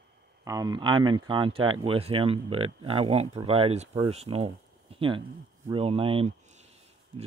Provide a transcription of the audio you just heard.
I'm in contact with him, but I won't provide his personal real name.